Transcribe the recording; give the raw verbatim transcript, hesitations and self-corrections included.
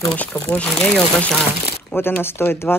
Лепешка, боже, я ее обожаю. Вот она стоит двадцать.